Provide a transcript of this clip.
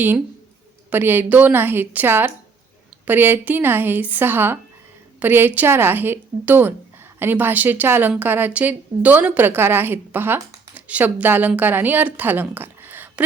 3, पर्याय 2 आहे 4, पर्याय 3 आहे 6, पर्याय 4 आहे 2. आणि भाषेच्या अलंकाराचे दोन प्रकार आहेत पहा, शब्दालंकार आणि अर्थालंकार.